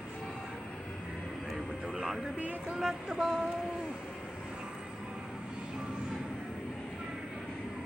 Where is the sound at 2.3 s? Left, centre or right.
Right.